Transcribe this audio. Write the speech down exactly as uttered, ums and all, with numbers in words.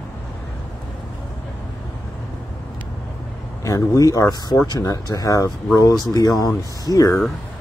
And we are fortunate to have Rose Leon here.